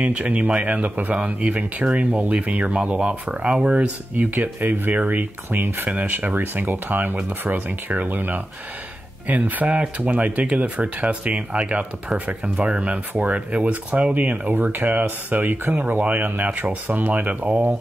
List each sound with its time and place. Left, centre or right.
0.0 s speech: right
4.2 s speech: right
5.9 s speech: right
14.5 s speech: right